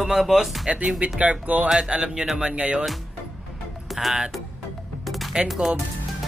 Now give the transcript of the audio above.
Mga boss, ito yung Bitcarb ko at alam nyo naman ngayon. At NCOV.